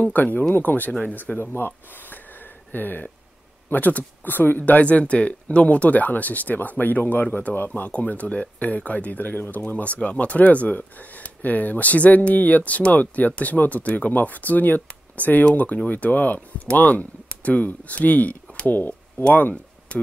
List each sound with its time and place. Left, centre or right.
0.0 s speech: left
1.5 s speech: left
7.9 s speech: left
19.2 s speech: left